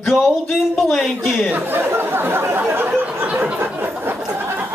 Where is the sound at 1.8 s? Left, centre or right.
Right.